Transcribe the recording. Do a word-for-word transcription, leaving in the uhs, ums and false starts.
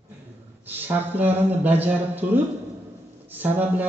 Shartlarini bajarib turib, sabablar.